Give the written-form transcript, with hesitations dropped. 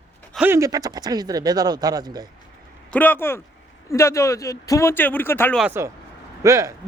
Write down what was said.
허연 게 반짝반짝해지더래. 매달아 달아진 거예요. 그래갖고 이제 두 번째 우리 걸 달려왔어. 왜?